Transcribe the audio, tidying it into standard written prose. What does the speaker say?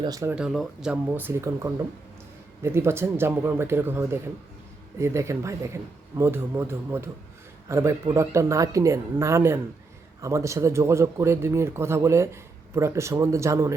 আসলাম, এটা হলো jumbo silicon condom. দেখতেই পাচ্ছেন জাম্বো কন্ডমটা কীরকমভাবে দেখেন, এই যে দেখেন ভাই, দেখেন মধু মধু মধু। আর ভাই প্রোডাক্টটা না কিনেন না নেন, আমাদের সাথে যোগাযোগ করে 2 মিনিট কথা বলে প্রোডাক্টের সম্বন্ধে জানুন।